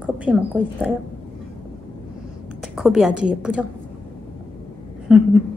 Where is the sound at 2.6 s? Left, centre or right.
Centre.